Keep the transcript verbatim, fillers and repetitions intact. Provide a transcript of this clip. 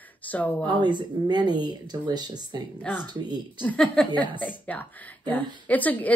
So uh, always many delicious things uh, to eat. Yes. Yeah, yeah. It's a.